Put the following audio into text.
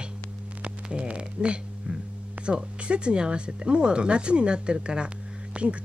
ね、そう、季節に合わせて、もう夏になってるからピンク。